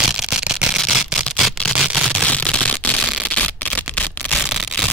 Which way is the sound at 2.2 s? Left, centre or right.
Left.